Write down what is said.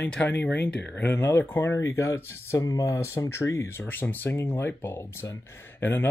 Tiny reindeer. In another corner, you got some trees or some singing light bulbs, and in